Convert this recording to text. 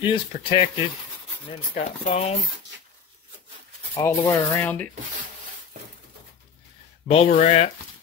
Is protected, and then it's got foam all the way around it. Bubble wrap.